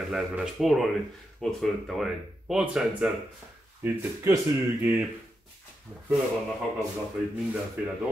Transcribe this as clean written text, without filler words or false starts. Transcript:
Lehet vele spórolni. Ott fölötte van egy polcrendszer, itt egy köszörűgép, meg föl vannak akaszgatva itt mindenféle dolgok.